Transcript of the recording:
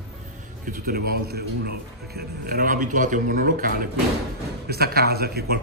Che tutte le volte uno, perché eravamo abituati a un monolocale, qui questa casa che qualcuno